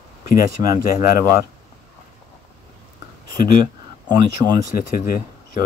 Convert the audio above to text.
Pilə kimi əmcəkləri var. Südü 12-13 litrdir.